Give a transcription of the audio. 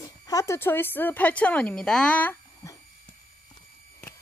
하트 초이스 8,000원입니다.